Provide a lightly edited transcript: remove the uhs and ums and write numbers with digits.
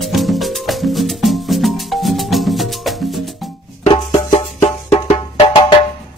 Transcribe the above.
(no speech)